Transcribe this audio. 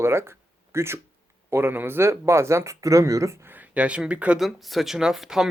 Olarak güç oranımızı bazen tutturamıyoruz. Yani şimdi bir kadın saçına tam